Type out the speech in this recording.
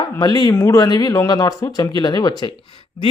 మళ్ళీ ఈ మూడు అనేవి లొంగ నాట్స్ చమ్కీలు అనేవి వచ్చాయి.